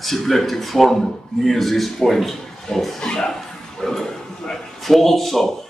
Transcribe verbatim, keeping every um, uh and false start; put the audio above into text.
Symplectic form near this point of uh, folds of.